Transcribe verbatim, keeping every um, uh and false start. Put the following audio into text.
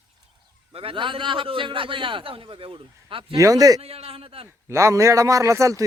येऊन दे. लांब येडा मारला चालतोय.